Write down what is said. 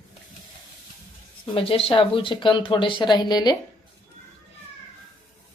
म्हणजे शाबूचे कण थोडेसे राहिलेले.